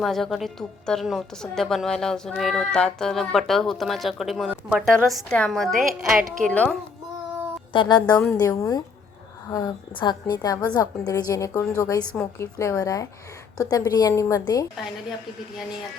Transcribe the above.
माझ्याकडे तूप तर नव्हतं सध्या बनवायला, अजून वेळ होता, तर बटर होतं माझ्याकडे, म्हणून बटरच त्यामध्ये ॲड केलं. त्याला दम देऊन झाकणी त्यावर झाकून दिली, जेणेकरून जो काही स्मोकी फ्लेवर आहे तो त्या बिर्याणीमध्ये. फायनली आपली बिर्याणी आता.